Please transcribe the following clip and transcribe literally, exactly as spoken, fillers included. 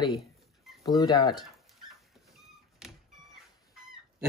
Blue dot.